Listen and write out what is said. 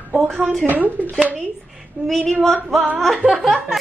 Welcome to Jenny's mini mukbang.